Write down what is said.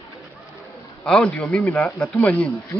Hao ndio mimi natuma nyinyi.